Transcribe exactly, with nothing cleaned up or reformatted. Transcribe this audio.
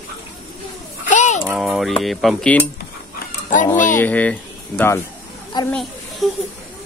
और ये पंपकिन और ये है दाल। और मैं।